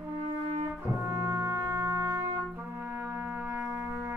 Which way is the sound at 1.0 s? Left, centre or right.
Right.